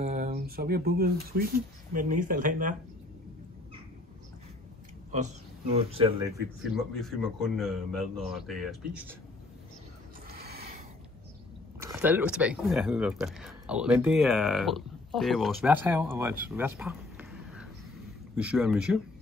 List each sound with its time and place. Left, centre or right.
0.0 s speech: right
5.8 s speech: centre
6.6 s a man's voice: centre
10.3 s a sound: right
11.8 s a man's voice: centre